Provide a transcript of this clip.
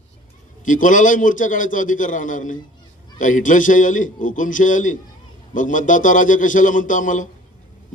की कोणालाही मोर्चा काढायचा अधिकार राहणार नाही. काय हिटलरशाही आली, हुकुमशाही आली? मग मतदाता राजा कशाला म्हणता आम्हाला?